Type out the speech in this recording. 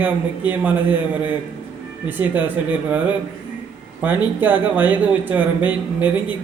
முக்கியமான ஒரு விஷயத்தை சொல்லியிருக்கிறாரு. பணிக்காக வயது உச்சவரம்பை நெருங்கி.